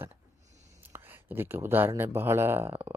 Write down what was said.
ಇದಕ್ಕೆ ಉದಾಹರಣೆ ಬಹಳ.